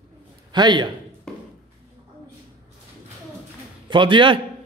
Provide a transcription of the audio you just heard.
هيا فاضية.